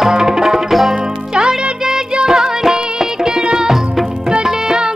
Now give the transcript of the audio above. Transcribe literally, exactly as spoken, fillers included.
चढ़ दे जवानी केड़ा।